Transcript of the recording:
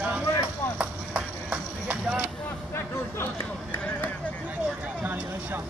Johnny, nice shot.